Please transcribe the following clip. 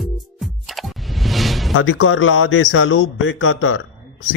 అధికారుల ఆదేశాలు బేఖాతర్.